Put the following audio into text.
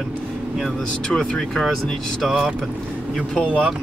And you know, there's 2 or 3 cars in each stop, and you pull up and